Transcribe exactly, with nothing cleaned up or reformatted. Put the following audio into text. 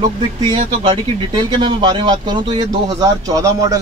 Look दिखती है। तो गाड़ी की डिटेल के मैं बारे में बात करूं तो ये दो हज़ार चौदह मॉडल।